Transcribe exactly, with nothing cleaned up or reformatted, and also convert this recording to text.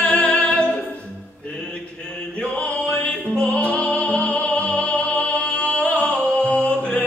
Pequeño y pobre.